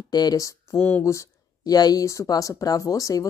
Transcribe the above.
Bactérias, fungos, e aí isso passa para você e